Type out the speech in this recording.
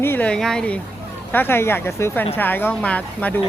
นี่เลยง่ายดี ถ้าใครอยากจะซื้อแฟรนไชส์ก็มาดู